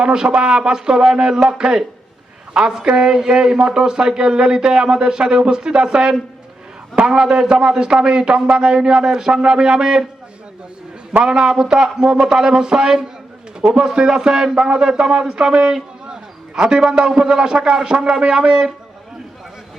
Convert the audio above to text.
জনসভা বাস্তবায়নের লক্ষ্যে আজকে এই মোটরসাইকেল র্যালিতে আমাদের সাথে উপস্থিত আছেন বাংলাদেশ জামায়াতে ইসলামী টংভাঙ্গা ইউনিয়নের সংগ্রামী আমির মাওলানা আবু মোহাম্মদ তালেব হোসাইন, উপস্থিত আছেন বাংলাদেশ জামায়াতে ইসলামী হাতীবান্ধা উপজেলা শাখার সংগ্রামী আমির।